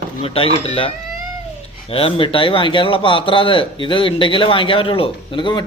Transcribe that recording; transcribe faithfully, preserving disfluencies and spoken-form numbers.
മിഠായി കിട്ടില്ല. ഏ, മിഠായി വാങ്ങിക്കാനുള്ള പാത്രം അത്. ഇത് ഉണ്ടെങ്കിലേ വാങ്ങിക്കാൻ പറ്റുള്ളൂ നിനക്ക്.